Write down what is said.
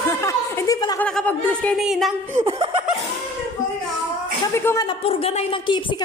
Hindi pala ako nakapag-bless kay Ninang. Sabi ko nga, napurga na yun ng KFC.